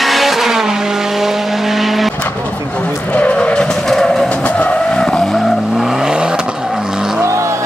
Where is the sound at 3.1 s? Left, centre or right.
Left.